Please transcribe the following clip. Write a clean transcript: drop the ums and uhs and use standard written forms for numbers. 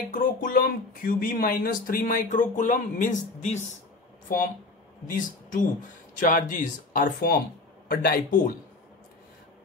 Microcoulomb, QB minus 3 microcoulomb, means these two charges are form a dipole.